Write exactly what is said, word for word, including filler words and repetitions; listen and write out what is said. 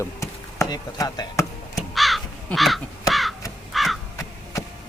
เชฟกระทะแตก